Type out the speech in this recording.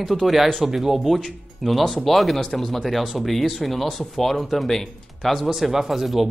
Tutoriais sobre Dual Boot. No nosso blog nós temos material sobre isso e no nosso fórum também. Caso você vá fazer Dual